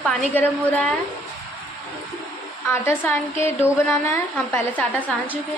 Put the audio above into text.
पानी गर्म हो रहा है, आटा सान के डो बनाना है। हम पहले से आटा सान चुके हैं।